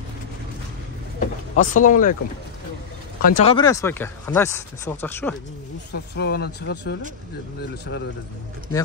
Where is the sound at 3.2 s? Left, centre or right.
Centre.